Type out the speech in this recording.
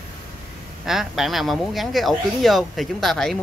Đó, bạn nào mà muốn gắn cái ổ cứng vô thì chúng ta phải mua.